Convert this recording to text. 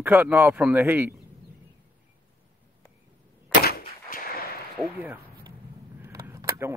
Cutting off from the heat. Oh yeah. Don't.